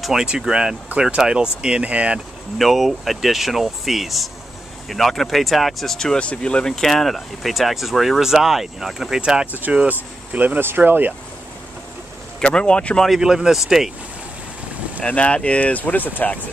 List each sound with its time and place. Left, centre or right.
0.0 s speech: centre
2.6 s speech: centre
9.5 s speech: right
12.4 s speech: centre
13.2 s speech: centre
15.0 s speech: centre